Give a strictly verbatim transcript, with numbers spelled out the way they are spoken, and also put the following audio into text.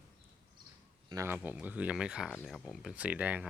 นะครับผมก็คือยังไม่ขาดเนี่ยครับผมเป็นสีแดง